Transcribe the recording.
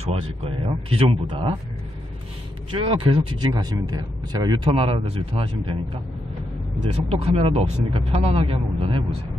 좋아질 거예요. 기존보다. 쭉 계속 직진 가시면 돼요. 제가 유턴하라 해서 유턴하시면 되니까 이제 속도 카메라도 없으니까 편안하게 한번 운전해 보세요.